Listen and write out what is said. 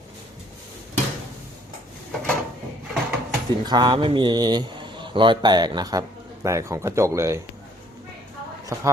สินค้าไม่มี รอยแตกนะครับ แตกของกระจกเลย สภาพ